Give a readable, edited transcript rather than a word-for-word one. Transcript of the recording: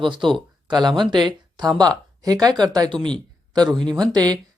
बसतो. कला म्हणते, थांबा, हे काय करताय तुम्ही? तर रोहिणी म्हणते,